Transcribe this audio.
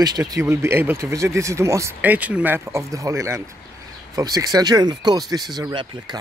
Wish that you will be able to visit. This is the most ancient map of the Holy Land from 6th century, and of course this is a replica.